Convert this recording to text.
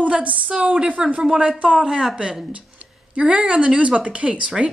That's so different from what I thought happened. You're hearing on the news about the case, right?